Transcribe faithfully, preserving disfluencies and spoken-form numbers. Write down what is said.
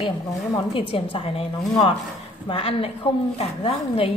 Điểm của cái món thịt chiềm sải này nó ngọt mà ăn lại không cảm giác ngấy.